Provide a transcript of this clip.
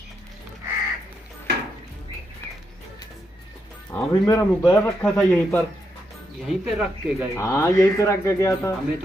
हाँ भाई, मेरा मोबाइल रखा था यहीं पर। यहीं पे रख के गए? हाँ, यहीं पे रख के गया था। हमें।